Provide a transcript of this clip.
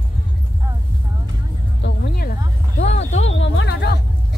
Tôi cũng như là tôi mà món nào đâu.